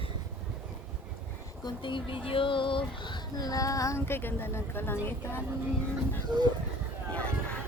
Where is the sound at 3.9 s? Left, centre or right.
Left.